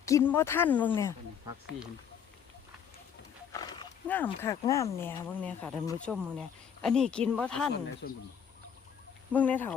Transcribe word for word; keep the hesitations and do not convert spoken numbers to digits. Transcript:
กินบ่ทันเบิ่งเนี่ย ผักซี่เห็น งามคักงามเนี่ยเบิ่งเนี่ยค่ะท่านผู้ชมเบิ่งเนี่ยอันนี้กินบ่ทัน ส่วนไหนส่วนบุญ เบิ่งเนี่ยเถา